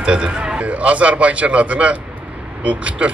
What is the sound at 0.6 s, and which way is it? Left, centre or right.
A man's voice, right.